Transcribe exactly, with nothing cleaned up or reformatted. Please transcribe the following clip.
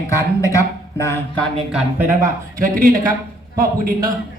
ขันนะครับนะการแข่งขันไปนั้นว่าเชิญที่นี่นะครับพ่อภูดินเนาะ